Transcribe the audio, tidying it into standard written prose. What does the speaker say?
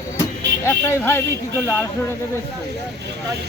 একটাই ভাই বিক্রি করলো 250 টাকা বেচলো।